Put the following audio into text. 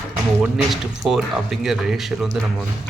நம்ம 1:4 அப்படிங்கிற ரேஷியோவில் வந்து நம்ம வந்து.